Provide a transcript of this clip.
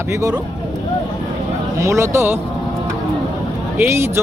গাভী গরু। মূলত এই।